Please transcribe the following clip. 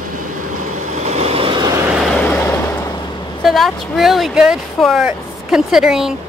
So that's really good for considering